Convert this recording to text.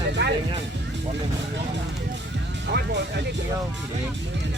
เอาไว้ก่อนไอ้นี่เดียว